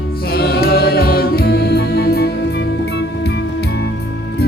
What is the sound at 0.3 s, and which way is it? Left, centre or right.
Music, left.